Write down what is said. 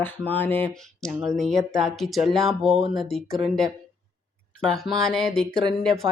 റഹ്മാനെ, ഞങ്ങൾ നിയ്യത്താക്കി ചൊല്ലാൻ പോകുന്ന ദിക്റിന്റെ റഹ്മാനെ, ദിക്റിന്റെ.